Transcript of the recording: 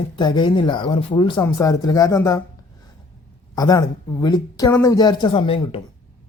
തികയുന്നില്ല, അവൻ ഫുൾ സംസാരത്തിൽ. കാരണം എന്താ, അതാണ്, വിളിക്കണമെന്ന് വിചാരിച്ച സമയം കിട്ടും.